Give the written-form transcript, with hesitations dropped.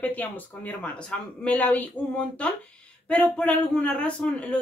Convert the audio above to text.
Repetíamos con mi hermano, o sea, me la vi un montón, pero por alguna razón los